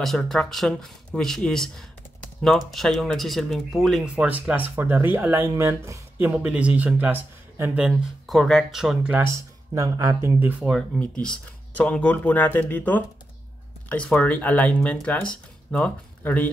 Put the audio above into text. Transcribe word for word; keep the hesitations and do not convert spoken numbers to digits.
As your traction, which is, no, siya yung nagsisilbing pulling force, class, for the realignment, immobilization, class, and then correction, class, ng ating deformities. So ang goal po natin dito is for realignment, class, no?